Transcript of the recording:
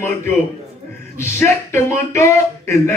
Manteau. Jette ton manteau et lève.